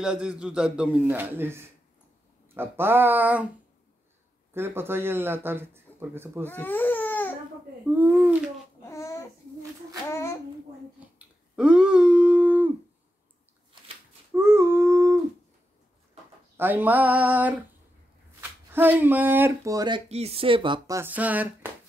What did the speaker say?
Hace sus abdominales. Papá. ¿Qué le pasó ayer en la tablet? ¿Por qué se puso así? No, porque Ay, mar. Ay, mar, por aquí se va a pasar.